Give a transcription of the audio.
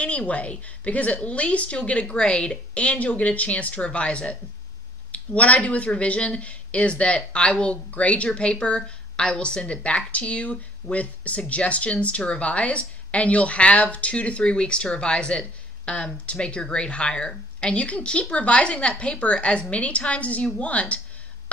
Anyway, because at least you'll get a grade and you'll get a chance to revise it. What I do with revision is that I will grade your paper, I will send it back to you with suggestions to revise, and you'll have 2 to 3 weeks to revise it to make your grade higher. And you can keep revising that paper as many times as you want.